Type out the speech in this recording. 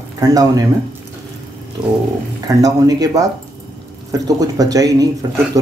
ठंडा होने में। तो ठंडा होने के बाद फिर तो कुछ बचा ही नहीं, फिर तो।